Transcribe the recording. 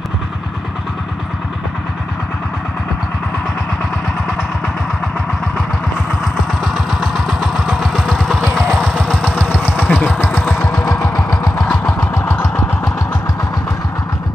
(no speech)